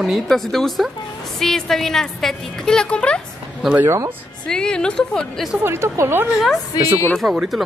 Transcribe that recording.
Bonita, ¿sí te gusta? Sí, está bien estética. ¿Y la compras? ¿Nos la llevamos? Sí, no es tu favorito color, ¿verdad? Sí. Es su color favorito, lo